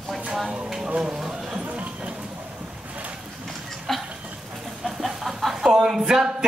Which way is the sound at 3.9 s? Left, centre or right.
Centre.